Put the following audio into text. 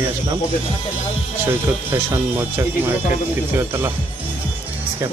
আসলাম সৈকত fashion মজ্জাক market তৃতীয় তলা। আজকে।